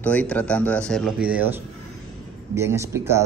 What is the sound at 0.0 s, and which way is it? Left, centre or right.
A man's voice, centre.